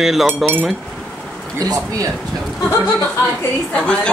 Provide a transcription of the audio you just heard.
Lockdown में। Crispy है, अच्छा। आखिरी सहारा।